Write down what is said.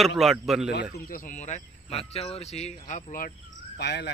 Plot बनलेला आहे. तुमच्या समोर आहे. मागच्या वर्षी हा प्लॉट पाहायला.